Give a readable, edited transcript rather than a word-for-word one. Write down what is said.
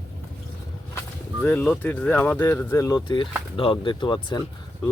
যে লতির, যে আমাদের যে লতির ঢক দেখতে পাচ্ছেন।